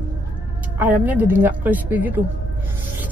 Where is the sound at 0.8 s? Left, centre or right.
Centre.